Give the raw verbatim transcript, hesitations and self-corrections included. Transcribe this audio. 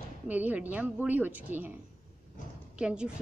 मेरी हड्डियाँ बूढ़ी हो चुकी हैं। Can you?